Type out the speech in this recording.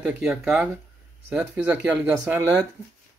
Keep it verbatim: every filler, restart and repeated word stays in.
Aqui a carga, certo? Fiz aqui a ligação elétrica.